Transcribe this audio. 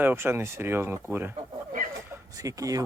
Взагалі не серйозно кури. Скільки їх.